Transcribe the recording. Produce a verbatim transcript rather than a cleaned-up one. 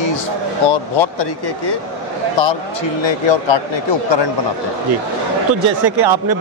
और बहुत तरीके के तार छीलने के और काटने के उपकरण बनाते हैं। जी, तो जैसे कि आपने।